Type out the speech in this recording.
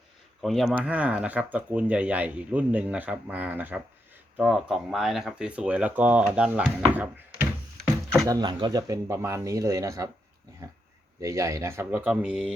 ของ Yamaha นะครับตระกูลใหญ่ ๆ อีกรุ่นหนึ่งนะครับมานะครับ ก็กล่องไม้นะครับสวยๆแล้วก็ด้านหลังนะครับ ด้านหลังก็จะเป็นประมาณนี้เลยนะครับนี่ฮะใหญ่ ๆ นะครับ แล้วก็มี